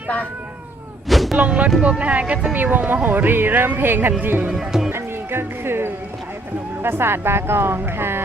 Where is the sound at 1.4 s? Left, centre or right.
Right.